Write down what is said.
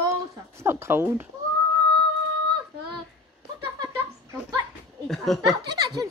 It's not cold.